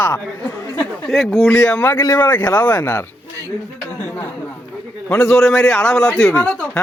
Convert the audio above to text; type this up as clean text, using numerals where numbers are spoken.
এ গুলি আমা গেলে এবার খেলা যায় না আর, মানে জোরে মেরে আড়া বেলাতে হবে।